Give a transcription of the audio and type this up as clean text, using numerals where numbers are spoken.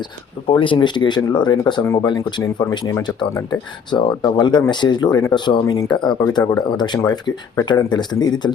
Police ఇన్వెస్టిగేషన్లో Renukaswamy mobile నుంచి వచ్చిన ఇన్ఫర్మేషన్ ఏమని చెప్తా ఉందంటే, so the vulgar మెసేజ్లు రేణుకాస్వామిని ఇంకా పవిత్ర కూడా దర్శన్ వైఫ్కి పెట్టడం తెలుస్తుంది. ఇది.